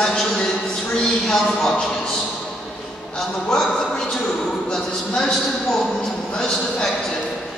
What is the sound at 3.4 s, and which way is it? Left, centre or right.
A man's voice, centre.